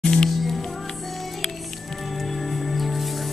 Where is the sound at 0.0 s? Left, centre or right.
Centre.